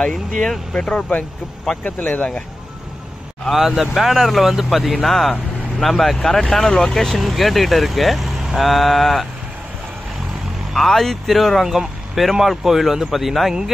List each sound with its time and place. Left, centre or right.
0.1 s speech: centre
0.7 s speech: left
1.9 s speech: left
3.6 s speech: centre
6.1 s speech: centre
10.7 s speech: centre